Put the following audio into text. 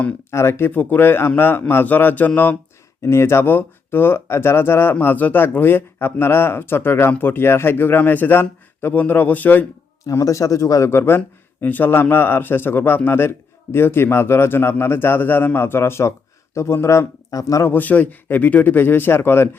আরেকটি পুকুরে আমরা মাছ ধরার জন্য নিয়ে যাব। তো যারা যারা মাছ ধরতে আগ্রহী আপনারা চট্টগ্রাম পটিয়ার হাইদগাঁও গ্রামে এসে যান। তো বন্ধুরা অবশ্যই আমাদের সাথে যোগাযোগ করবেন, ইনশাল্লাহ আমরা আর চেষ্টা করবো আপনাদের দিয়েও কি মাছ ধরার জন্য, আপনাদের যাদের যাদের মাছ ধরার শখ। তো বন্ধুরা আপনারা অবশ্যই এই ভিডিওটি বেশি বেশি শেয়ার করেন।